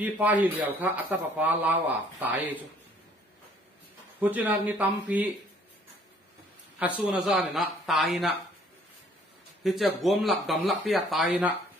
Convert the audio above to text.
Pa hi lial kha a tapa pa lau a tai chu. Huchiin a ni tampi a sun a zan in a tai in a, hichia guam lak gam lak te a tai in a.